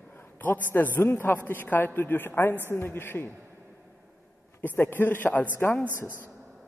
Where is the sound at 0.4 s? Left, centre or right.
Left.